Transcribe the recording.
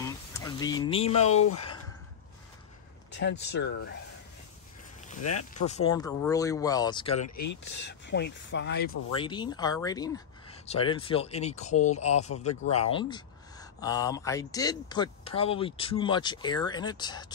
The Nemo Tensor, that performed really well. It's got an 8.5 rating, R rating. So I didn't feel any cold off of the ground. I did put probably too much air in it.